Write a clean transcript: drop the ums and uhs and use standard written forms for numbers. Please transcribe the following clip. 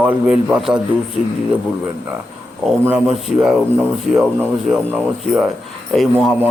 বেলপাতা ধূপ দিতে ভুলবেন না। ওম নমঃ শিবায়, ওম নমঃ শিবায়, ওম নমঃ শিবায়, ওম নমঃ শিবায়। এই মহামন্ত্র।